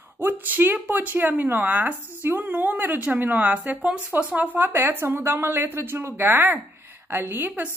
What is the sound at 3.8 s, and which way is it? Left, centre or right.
A woman's voice, right.